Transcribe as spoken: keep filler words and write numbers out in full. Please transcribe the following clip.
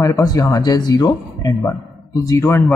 हमारे पास यहाँ आ जाए zero and one, तो zero and one.